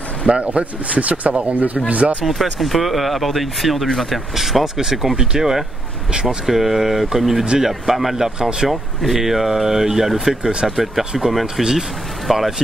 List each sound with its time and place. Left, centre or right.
0.3 s speech: right
2.2 s speech: centre
8.4 s speech: right
8.6 s speech: centre